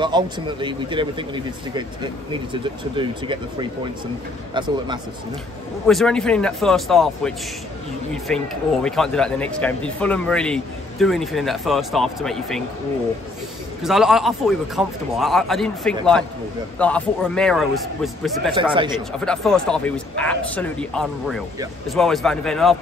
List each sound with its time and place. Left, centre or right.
0.0 s a man's voice: centre
4.6 s a man's voice: centre
5.9 s speech: centre
13.8 s speech: centre
18.5 s a man's voice: centre
19.1 s speech: centre